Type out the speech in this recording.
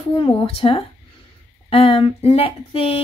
Warm water. Let the